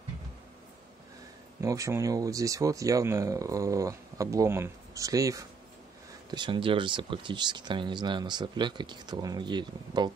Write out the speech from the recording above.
Ну, в общем, у него вот здесь вот явно обломан шлейф. То есть он держится практически там, я не знаю, на соплях каких-то, он